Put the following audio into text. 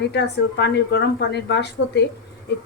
পানিটা আছে, ওই পানির গরম পানির বাষ্পতে।